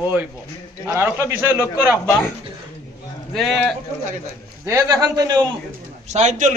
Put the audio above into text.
হইব। আর আরেকটা বিষয় লক্ষ্য রাখবা যে যে যেখান থেকে সাহায্য।